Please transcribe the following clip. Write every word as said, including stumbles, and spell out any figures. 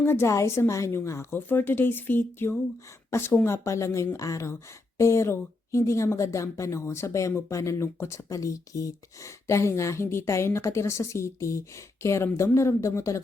Mga Day, samahan nyo nga ako for today's video. Pasko nga pala ngayong araw, pero hindi nga maganda ang panahon, sabayan mo pa ng lungkot sa paligid. Dahil nga hindi tayo nakatira sa city, kaya ramdam na ramdam mo talaga.